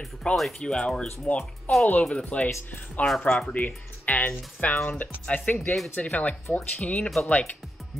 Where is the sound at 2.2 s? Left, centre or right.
Left.